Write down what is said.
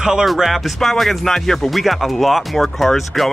Color wrap. The Spywagon's not here, but we got a lot more cars going.